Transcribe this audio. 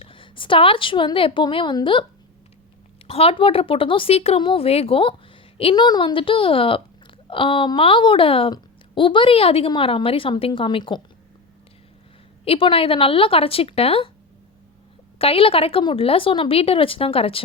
Starch வந்து எப்போவுமே வந்து ஹாட் வாட்டர் போட்டதும் சீக்கிரமும் வேகும். இன்னொன்று வந்துட்டு மாவோட உபரி அதிகமாகிற மாதிரி சம்திங் காமிக்கும். இப்போ நான் இதை நல்லா கரைச்சிக்கிட்டேன். கையில் கரைக்க முடியல, ஸோ நான் பீட்டர் வச்சு தான் கரைச்சேன்.